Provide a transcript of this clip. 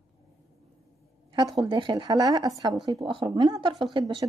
هدخل داخل الحلقة، اسحب الخيط واخرج منها، طرف الخيط بشد.